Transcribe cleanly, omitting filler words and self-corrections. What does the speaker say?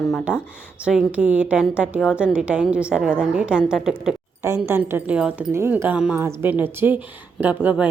అనమాట. సో ఇంక 10:30 అవుతుంది టైం చూసారు కదండి, 10:30 అవుతుంది. ఇంకా మా హస్బెండ్ వచ్చి గబగబా.